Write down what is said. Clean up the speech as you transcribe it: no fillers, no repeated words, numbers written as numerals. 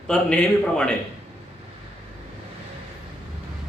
तर नेहमीप्रमाणे.